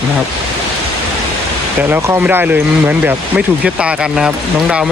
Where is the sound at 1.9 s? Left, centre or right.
Centre.